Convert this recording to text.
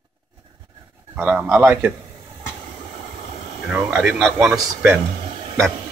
But I like it. You know, I did not want to spend that